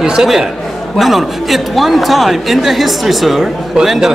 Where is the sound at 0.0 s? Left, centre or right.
Centre.